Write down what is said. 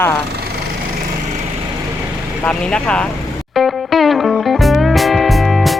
ตามนี้นะคะ